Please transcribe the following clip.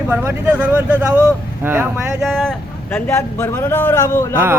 भरभराटीचं सर्वांचं जावो. या मायाच्या धंद्यात भरभराटावर राहावो.